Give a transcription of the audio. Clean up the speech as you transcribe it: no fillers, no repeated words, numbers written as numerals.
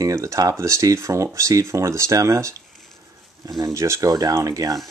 At the top of the seed from where the stem is, and then just go down again.